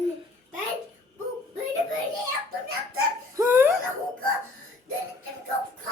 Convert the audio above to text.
Ben bu böyle böyle yaptım yaptım. Sonra Hulk'a dönüştüm çok.